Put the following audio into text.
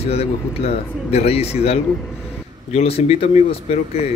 Ciudad de Huejutla de Reyes Hidalgo. Yo los invito, amigos, espero que